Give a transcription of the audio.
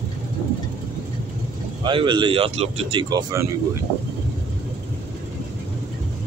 Why will the yacht look to take off when we go in?